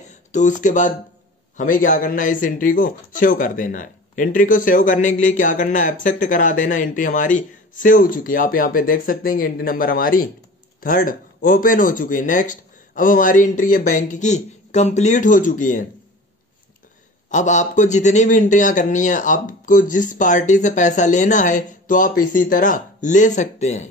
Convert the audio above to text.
तो उसके बाद हमें क्या करना है, इस एंट्री को सेव कर देना है। एंट्री को सेव करने के लिए क्या करना है, एक्सेप्ट करा देना। एंट्री हमारी सेव हो चुकी है। आप यहाँ पे देख सकते हैं कि एंट्री नंबर हमारी थर्ड ओपन हो चुकी है। नेक्स्ट, अब हमारी एंट्री ये बैंक की कंप्लीट हो चुकी है। अब आपको जितनी भी एंट्रियां करनी है, आपको जिस पार्टी से पैसा लेना है तो आप इसी तरह ले सकते हैं।